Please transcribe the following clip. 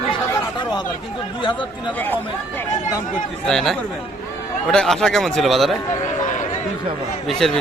19,000, 18,000, কিন্তু 2,000 3,000 কমে দাম করতেছে। তাই না? ওটা আশা কেমন ছিল বাজারে? 20,000। 20-এর।